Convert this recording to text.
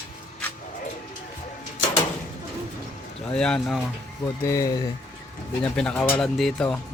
So ayan, oh. Buti hindi niya pinakawalan dito.